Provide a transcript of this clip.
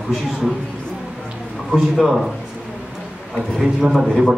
खुसी छु। खुसी त धेरै जीवनमा धेरै।